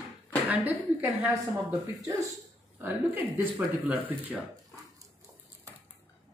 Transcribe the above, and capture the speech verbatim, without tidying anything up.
And then we can have some of the pictures. Uh, look at this particular picture.